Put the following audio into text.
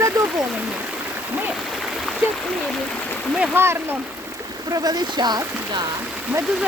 Задоволені. Ми щасливі, ми гарно провели час. Да. Ми дуже